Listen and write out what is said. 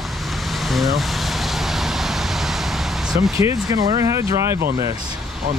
You know, some kid's gonna learn how to drive on this.